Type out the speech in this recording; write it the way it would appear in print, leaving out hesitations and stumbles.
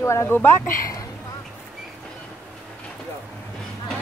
You wanna go back?